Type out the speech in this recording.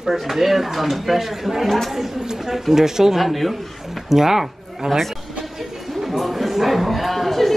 First dibs on the fresh cookies. They're so Is that new? Yeah, I like.